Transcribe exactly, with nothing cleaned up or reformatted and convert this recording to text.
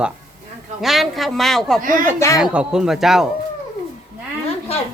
งานเข้ามาขอบคุณพระเจ้า งานขอบคุณพระเจ้า งานเข้า